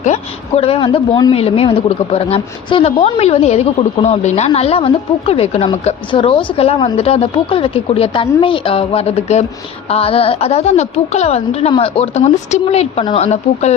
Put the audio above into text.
கூடவே வந்து போன் மீலுமே வந்து கொடுக்க போகிறோங்க. ஸோ இந்த போன் மீல் வந்து எதுக்கு கொடுக்கணும் அப்படின்னா நல்லா வந்து பூக்கள் வைக்கும் நமக்கு. ஸோ ரோஸுக்கெல்லாம் வந்துட்டு அந்த பூக்கள் வைக்கக்கூடிய தன்மை வர்றதுக்கு, அதாவது அந்த பூக்களை வந்துட்டு நம்ம ஒருத்தவங்க வந்து ஸ்டிமுலேட் பண்ணணும். அந்த பூக்கள்.